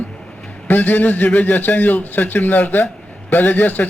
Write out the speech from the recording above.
Bildiğiniz gibi geçen yıl seçimlerde belediye seçimlerinde